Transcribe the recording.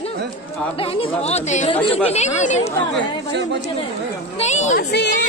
बहनें बहुत है, मिलेगा ही नहीं। नहीं।